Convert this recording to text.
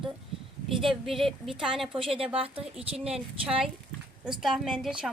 Biz de bir tane poşete baktık. İçinden çay, ıslak mendil, şampuan.